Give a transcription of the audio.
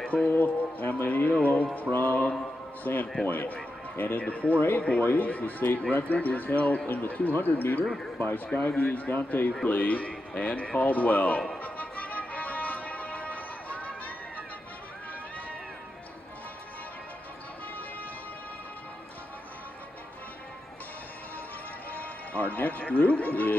Cole Amarillo from Sandpoint. And in the 4A boys, the state record is held in the 200 meter by Skyview's Dante Lee and Caldwell. Our next group is